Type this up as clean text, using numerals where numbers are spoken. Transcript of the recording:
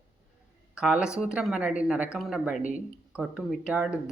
కాలసూత్రమనడి నరకమున బడి కొట్టుమిట్టాడు.